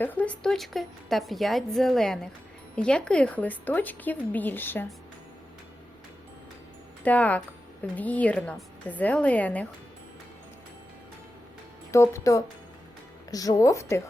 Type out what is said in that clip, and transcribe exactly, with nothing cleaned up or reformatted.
Листочки та п'ять зелених. Яких листочків більше? Так, вірно, зелених. Тобто жовтих.